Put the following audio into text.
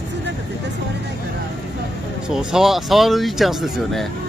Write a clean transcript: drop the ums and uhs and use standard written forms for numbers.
普通なんか絶対触れないから。そう、触るいいチャンスですよね。